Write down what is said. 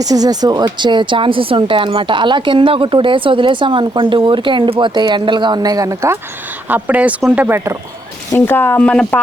Diseases వచ్చే chances ఉంటాయి అన్నమాట. అలా కింద ఒక 2 డేస్ వదిలేసాం అనుకోండి, ఊరికే ఎండిపోతాయి, ఎండలుగా ఉన్నాయి కనుక. అప్పుడు వేసుకుంటే బెటర్. ఇంకా మన.